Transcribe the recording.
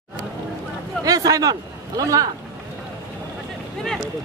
Eh, Simon, alom la.